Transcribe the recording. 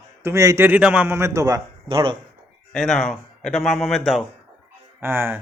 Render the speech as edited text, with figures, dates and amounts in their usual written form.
তুমি এই টেডিটা মামামের দেবা, ধরো, এই নাও, এটা মামামের দাও। হ্যাঁ।